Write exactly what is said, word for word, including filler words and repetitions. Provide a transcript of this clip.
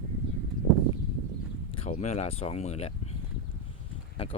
เขาแม่เวลาสองมือแล้ว แล้วก็